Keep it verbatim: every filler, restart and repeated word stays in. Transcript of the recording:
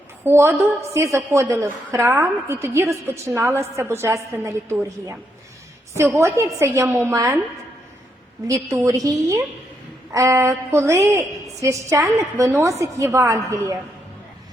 Входу, всі заходили в храм, і тоді розпочиналася божественна літургія. Сьогодні це є момент в літургії, е, коли священник виносить Євангеліє.